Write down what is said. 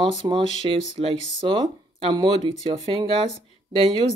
Small shapes like so, and mold with your fingers. Then use